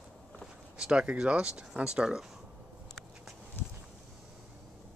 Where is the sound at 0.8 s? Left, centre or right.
Centre.